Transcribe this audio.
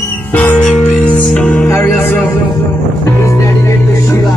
Ariel song is dedicated to Sheila.